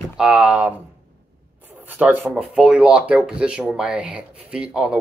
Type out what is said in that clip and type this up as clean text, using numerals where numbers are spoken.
Starts from a fully locked out position with my feet on the